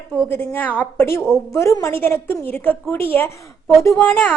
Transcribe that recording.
போகுதுங்க. அப்படி ஒவ்வொரு மனிதனுக்கும் இருக்கக்கூடிய பொதுவான